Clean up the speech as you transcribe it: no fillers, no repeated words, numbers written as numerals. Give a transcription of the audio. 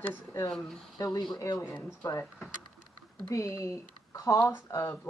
Just illegal aliens, but the cost of